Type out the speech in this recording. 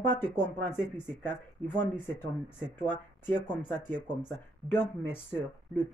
Pas te comprendre, et puis se cassent. Ils vont dire c'est toi, tu es comme ça, tu es comme ça. Donc mes soeurs, le